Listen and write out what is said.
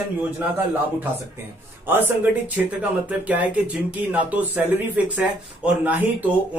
योजना का लाभ उठा सकते हैं। असंगठित क्षेत्र का मतलब क्या है कि जिनकी ना तो सैलरी फिक्स है और ना ही तो।